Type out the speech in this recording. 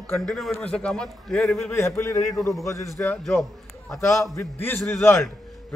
Continue with Mr. Kamat, they will be happily ready to do because it's their job. आता with this result.